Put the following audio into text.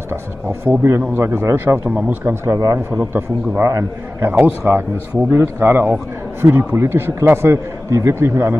Das braucht Vorbilder in unserer Gesellschaft und man muss ganz klar sagen, Frau Dr. Funke war ein herausragendes Vorbild, gerade auch für die politische Klasse, die wirklich mit einem